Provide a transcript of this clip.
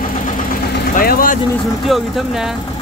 भाई आवाज नहीं सुनती होगी तुमने।